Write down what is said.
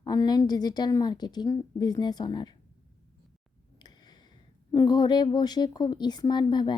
Online digital marketing business owner. ঘরে বসে খুব স্মার্টভাবে।